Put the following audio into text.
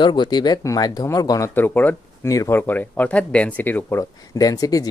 গতিবেগ মাধ্যমৰ ঘনত্বৰ ওপৰত নিৰ্ভৰ কৰে, অৰ্থাৎ ডেনচিটিৰ ওপৰত। ডেনচিটি।